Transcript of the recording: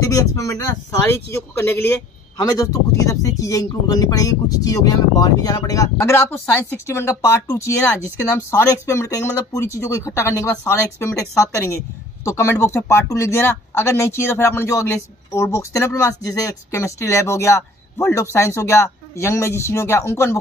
भी एक्सपेरिमेंट है ना, सारी चीज़ों को करने के लिए हमें दोस्तों खुद की तरफ से चीज़ें इंक्लूड करनी पड़ेगी, कुछ चीज़ों के लिए हमें बाहर भी जाना पड़ेगा। अगर आपको साइंस 61 का पार्ट 2 चाहिए ना, जिसके अंदर हम सारे एक्सपेरिमेंट करेंगे, मतलब पूरी चीज़ों को इकट्ठा करने के बाद सारा एक्सपेरिमेंट एक साथ करेंगे, तो कमेंट बॉक्स में पार्ट 2 लिख देना। अगर नहीं चाहिए तो फिर अपने जो अगले और बॉक्स थे ना अपने पास, जैसे केमिस्ट्री लैब हो गया, world of science हो गया, यंग मैजिशियन हो गया, उनको।